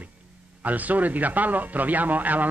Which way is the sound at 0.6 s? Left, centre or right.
Right.